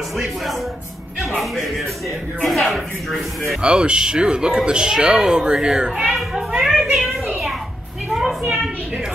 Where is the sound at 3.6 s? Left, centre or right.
Centre.